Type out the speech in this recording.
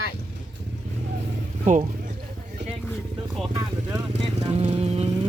โห แข้งมีเสื้อคอห้าหรือเด้อเต้นนะ